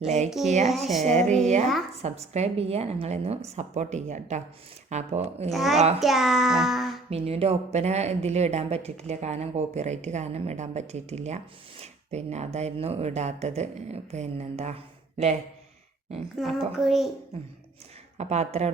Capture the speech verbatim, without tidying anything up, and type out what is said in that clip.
Like ചെയ്യുക, share ചെയ്യുക, subscribe ചെയ്യുക, ഞങ്ങളെന്ന് സപ്പോർട്ട് ചെയ്യുക കേട്ടോ. അപ്പോൾ മിന്നുവിന്റെ ഒപ്പന ഇതിൽ ഇടാൻ പറ്റിയിട്ടില്ല, കാരണം കോപ്പിറൈറ്റ് കാരണം ഇടാൻ പറ്റിയിട്ടില്ല. പിന്നെ അതായിരുന്നു ഇടാത്തത്. പിന്നെന്താ അല്ലേ? അപ്പോൾ അപ്പോൾ അത്ര.